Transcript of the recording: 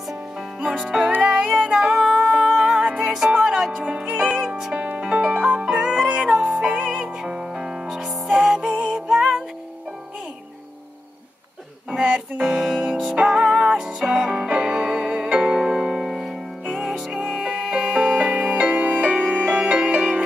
Most öleljen át, és maradjunk így, a bőrén a fény, s a szemében én. Mert nincs más, csak ő és én.